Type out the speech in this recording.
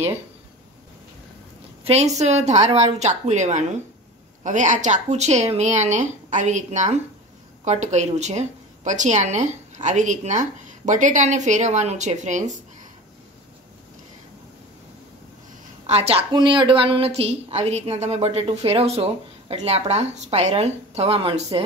Friends, ધારવાળું ચાકુ લેવાનું. હવે આ ચાકુ છે, મેં આને આવી રીતના આમ કટ કર્યું છે. પછી આને આવી રીતના બટેટાને ફેરવવાનું છે ફ્રેન્ડ્સ. આ ચાકુને અડવાનું નથી. આવી રીતના તમે બટેટું ફેરવશો એટલે આપણા સ્પાયરલ થવા માંડશે.